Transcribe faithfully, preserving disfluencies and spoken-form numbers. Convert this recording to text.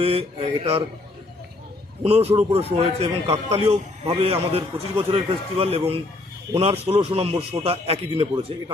এটার পনেরোশোর উপরে শো হয়েছে এবং কাকতালীয়ভাবে আমাদের পঁচিশ বছরের ফেস্টিভ্যাল এবং ওনার ষোলোশো নম্বর শোটা একই দিনে পড়েছে। এটা।